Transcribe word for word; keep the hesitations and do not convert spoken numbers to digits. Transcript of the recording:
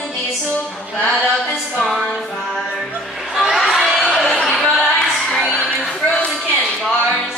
Diesel, light up his bonfire. Uncle Jacob, he brought ice cream and frozen candy bars.